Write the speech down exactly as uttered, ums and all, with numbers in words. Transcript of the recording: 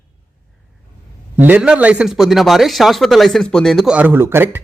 Learner licence పొందిన వారే శాశ్వత లైసెన్స్ పొందేందుకు అర్హులు. కరెక్ట్.